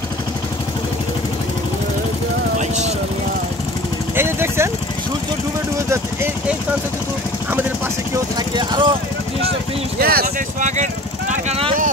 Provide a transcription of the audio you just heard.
এই যে দেখছেন সূর্য ডুবে ডুবে যাচ্ছে। এই চান্সে যদি আমাদের পাশে কেউ থাকে আরো জিনিসটা। সোহাগের কারখানা।